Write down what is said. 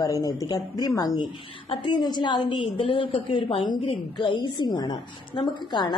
പറയുന്ന വ്യക്തിക്ക് അത്രയും ഭംഗി. അത്രയും എന്ന് വെച്ചാൽ അതിന്റെ ഇതളുകൾക്കൊക്കെ ഒരു ഭയങ്കര ഗ്ലേസിംഗ് ആണ് നമുക്ക് കാണാം.